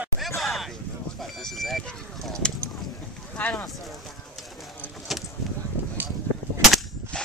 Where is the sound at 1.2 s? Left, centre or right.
Centre.